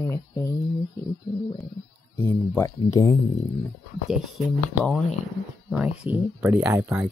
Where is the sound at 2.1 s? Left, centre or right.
Centre.